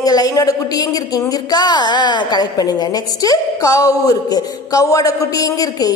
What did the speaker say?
எங்க லைனோட குட்டி எங்க இருக்கு? இங்க இருக்கா? கனெக்ட் பண்ணுங்க. நெக்ஸ்ட் கவ் இருக்கு. கவ்வோட குட்டி எங்க இருக்கு?